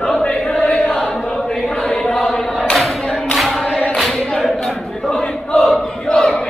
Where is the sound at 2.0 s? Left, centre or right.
Centre.